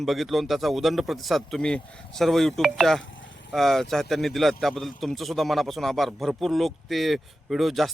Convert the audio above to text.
बघितलो आणि त्याचा उदंड प्रतिसाद तुम्ही सर्व यूट्यूबच्या चाहत्यांनी दिला, त्याबद्दल तुमचंसुद्धा मनापासून आभार. भरपूर लोक ते व्हिडिओ जास्त.